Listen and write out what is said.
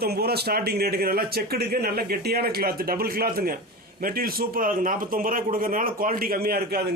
49 ரூபா ஸ்டார்டிங் ரேட்டுக்கு. நல்லா செக்குடுக்கு, நல்ல கெட்டியான கிளாத், டபுள் கிளாத்துங்க. மெட்டீரியல் சூப்பராக இருக்கும். 49 ரூபா கொடுக்கறதுனால குவாலிட்டி கம்மியாக இருக்காதுங்க.